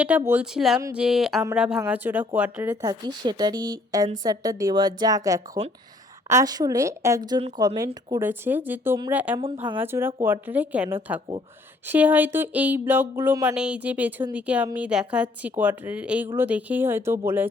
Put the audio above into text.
যেটা বলছিলাম যে আমরা ভাঙাচোরা কোয়ার্টারে থাকি, সেটারই অ্যান্সারটা দেওয়া যাক এখন। আসলে একজন কমেন্ট করেছে যে তোমরা এমন ভাঙাচোরা কোয়ার্টারে কেন থাকো। সে হয়তো এই ব্লগগুলো, মানে এই যে পেছন দিকে আমি দেখাচ্ছি কোয়ার্টারের, এইগুলো দেখেই হয়তো বলে।